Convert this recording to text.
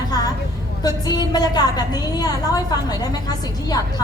นะคะตรุษจีนบรรยากาศแบบนี้เนี่ยเล่าให้ฟังหน่อยได้ไหมคะ สิ่งที่อยากท